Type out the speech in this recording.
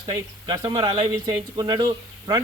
Customer alloy wheels చేయించుకున్నాడు. Front.